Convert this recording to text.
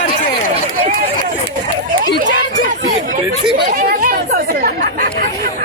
Teacher. Principal.